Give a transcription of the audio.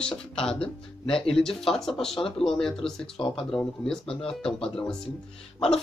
Chafetada, né? Ele de fato se apaixona pelo homem heterossexual padrão no começo, mas não é tão padrão assim. Mas no